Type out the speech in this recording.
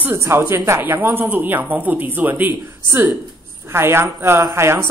四潮间带，阳光充足，营养丰富，底质稳定。四海洋。